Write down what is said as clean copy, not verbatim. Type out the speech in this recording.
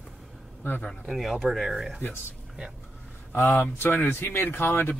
Fair enough. In the Alberta area. Yes. Yeah. So anyways, he made a comment.